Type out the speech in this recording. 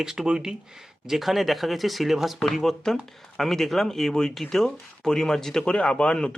Text বইটি, যেখানে দেখা গেছে সিলেবাস পরিবর্তন, আমি দেখলাম এই বইটিতেও পরিমার্জিত করে আবার নতুন।